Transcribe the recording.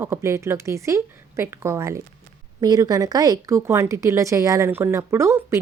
ఒక ప్లేట్లోకి తీసి పెట్టుకోవాలి. మీరు కనుక ఎక్కువ క్వాంటిటీలో చేయాలనుకున్నప్పుడు.